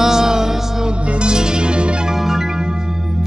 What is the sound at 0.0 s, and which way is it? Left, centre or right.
Music, centre.